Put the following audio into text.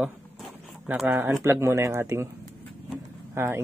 Naka-unplug muna yung ating